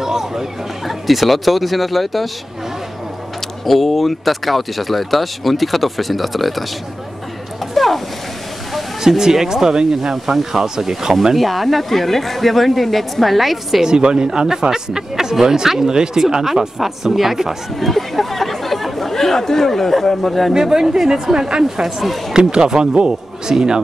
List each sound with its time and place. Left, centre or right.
0.0 s speech: centre
3.6 s speech: centre
7.7 s a sound: centre
9.0 s speech: centre
11.3 s speech: centre
13.8 s speech: centre
20.5 s speech: centre
21.8 s speech: centre
22.3 s a man's voice: centre